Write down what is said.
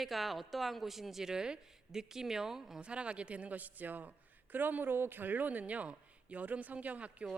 어떠한 곳인지를 느끼며 살아가게 되는 것이죠. 그러므로 결론은요, 여름 성경학교.